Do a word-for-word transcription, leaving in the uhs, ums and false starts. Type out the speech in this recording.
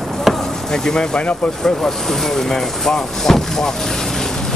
Thank you, man. Pineapple Express was a good movie, man. Fun, fun, fun.